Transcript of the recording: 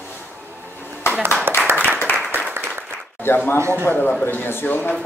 Gracias. Llamamos para la premiación al